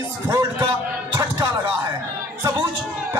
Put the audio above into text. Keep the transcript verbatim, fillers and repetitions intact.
Volt का झटका लगा है। सबूज।